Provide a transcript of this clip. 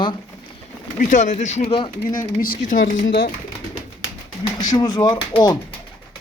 Bir tane de şurada yine miski tarzında bir kuşumuz var. 10.